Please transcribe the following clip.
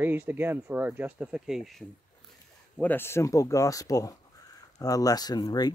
Raised again for our justification. What a simple gospel lesson right